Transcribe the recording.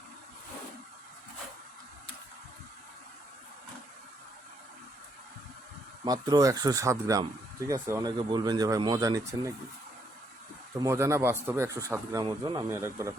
মাত্র 107 গ্রাম, ঠিক আছে। অনেকে বলবেন যে ভাই মজা নিচ্ছেন নাকি? তো মজা না, বাস্তবে 107 গ্রাম ওজন। আমি আরেকবার।